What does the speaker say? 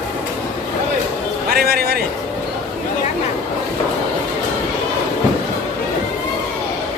Mari, mari, mari.